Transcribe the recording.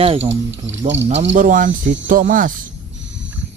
Bong number 1 si Thomas.